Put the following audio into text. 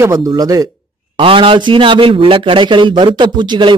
வந்துள்ளது. ஆனால் சீனாவில் உள்ள கடைகளில் வறுத்த பூச்சிகளை